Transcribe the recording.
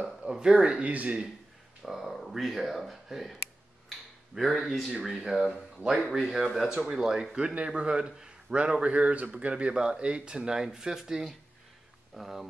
A very easy rehab. Hey, very easy rehab, light rehab, that's what we like. Good neighborhood. Rent over here is going to be about $800 to $950.